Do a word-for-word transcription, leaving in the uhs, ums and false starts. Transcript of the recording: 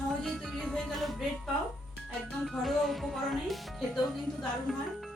সহজেই তৈরি হয়ে গেল ব্রেড পাও, একদম ঘরোয়া উপকরণেই, খেতেও কিন্তু দারুণ হয়।